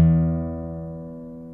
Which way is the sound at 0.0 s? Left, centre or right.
Centre.